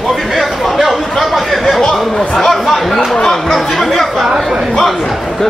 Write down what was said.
Movimento, papel, um, vai bater, bora, bora, vai, pra cima dele, vai.